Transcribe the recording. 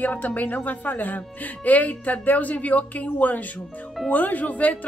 Ela também não vai falhar. Eita, Deus enviou quem? O anjo. O anjo veio.